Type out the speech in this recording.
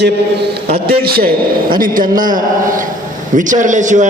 अध्यक्ष आहेत आणि त्यांना विचारल्याशिवाय.